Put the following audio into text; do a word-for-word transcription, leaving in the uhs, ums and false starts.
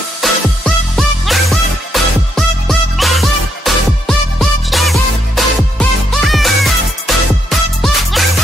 (no speech)